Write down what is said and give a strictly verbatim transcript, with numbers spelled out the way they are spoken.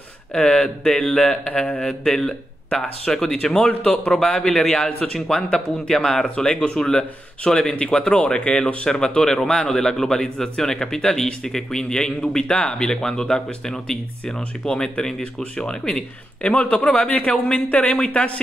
eh, del, eh, del tasso. Ecco, dice molto probabile rialzo cinquanta punti a marzo. Leggo sul Sole ventiquattro Ore, che è l'osservatore romano della globalizzazione capitalistica e quindi è indubitabile quando dà queste notizie, non si può mettere in discussione. Quindi è molto probabile che aumenteremo i tassi.